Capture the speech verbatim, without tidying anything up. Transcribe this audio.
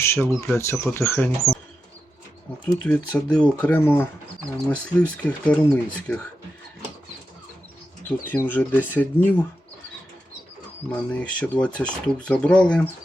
Ще лупляться потихеньку. А тут відсадив окремо мисливських та румунських. Тут їм вже десять днів. У мене їх ще двадцять штук забрали.